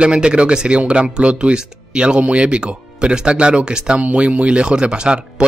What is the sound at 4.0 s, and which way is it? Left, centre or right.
Speech, right.